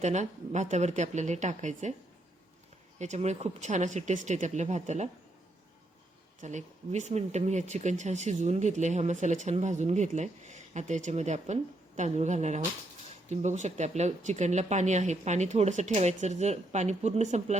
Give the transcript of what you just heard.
त्यांना भातावरती आपल्याला हे टाकायचं आहे. याच्यामुळे खूप छान अशी टेस्ट येते आपल्या भाताला. चला, एक 20 मिनटं मी हे चिकन छान शिजवून घेतलं आहे, हा मसाला छान भाजून घेतला आहे. आता याच्यामध्ये आपण तांदूळ घालणार आहोत. तुम्ही बघू शकता, आपल्या चिकनला पाणी आहे. पाणी थोडंसं ठेवायचं. जर पाणी पूर्ण संपलं.